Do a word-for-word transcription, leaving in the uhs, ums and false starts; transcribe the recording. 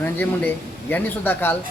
धनंजय मुंडे यांनीसुद्धा काल.